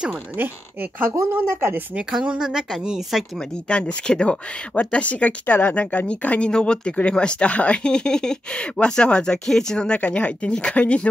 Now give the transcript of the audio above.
つものね、カゴの中ですね。カゴの中にさっきまでいたんですけど、私が来たらなんか2階に登ってくれました。はい。わざわざケージの中に入って2階に登